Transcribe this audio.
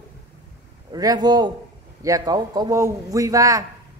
Revo và cổ bô Viva.